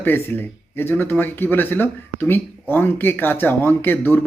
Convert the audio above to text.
পেয়েছিলে, এজন্য তোমাকে কি বলেছিল? তুমি অঙ্কে কাঁচা, অঙ্কে দুর্বল।